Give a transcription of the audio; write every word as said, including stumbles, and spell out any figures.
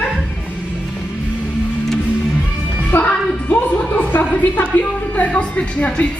Kochani, dwuzłotówka wybita piątego stycznia, czyli